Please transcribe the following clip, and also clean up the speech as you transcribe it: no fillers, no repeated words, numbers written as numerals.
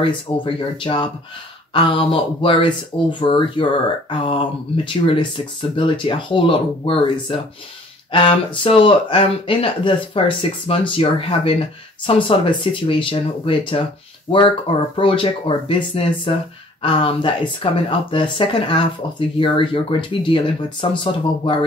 Worries over your job, worries over your materialistic stability, a whole lot of worries. So in the first 6 months, you're having some sort of a situation with work or a project or business that is coming up. The second half of the year, you're going to be dealing with some sort of a worry.